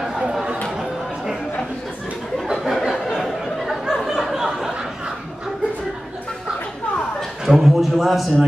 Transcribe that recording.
Don't hold your laughs in. I